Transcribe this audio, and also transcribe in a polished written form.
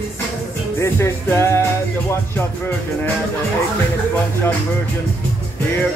This is the one-shot version, the 8 minutes one-shot version. Here.